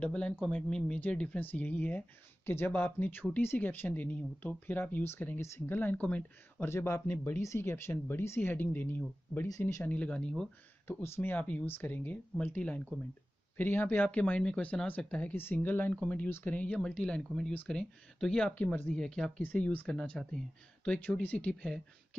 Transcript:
Double line comment में major difference यही है कि जब आपने छोटी सी कैप्शन देनी हो तो फिर आप यूज़ करेंगे single line comment, और जब आपने बड़ी सी कैप्शन, बड़ी सी हेडिंग देनी हो, बड़ी सी निशानी लगानी हो तो उसमें आप यूज़ करेंगे multi line comment. फिर यहाँ पे आपके माइंड में क्वेश्चन आ सकता है कि single line comment use करें या multi line comment use करें, तो ये आपकी मर्जी है कि आप किसे यूज़ करना चाहते हैं। तो एक छोटी सी टिप है कि